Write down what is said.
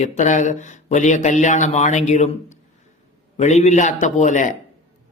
എത്ര വലിയ കല്യാണമാണെങ്കിലും വെളിവില്ലാത്ത പോലെ.